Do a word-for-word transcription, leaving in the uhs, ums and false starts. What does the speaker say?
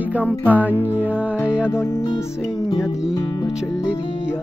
Campagna e ad ogni insegna di macelleria.